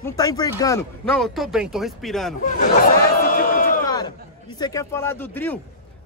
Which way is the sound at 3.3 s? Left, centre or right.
Left.